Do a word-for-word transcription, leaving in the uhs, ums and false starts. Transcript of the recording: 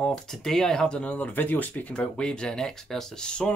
Today I have done another video speaking about Waves N X versus Sonnox.